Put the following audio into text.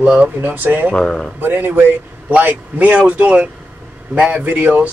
Love, you know what I'm saying? But anyway, like me, I was doing mad videos.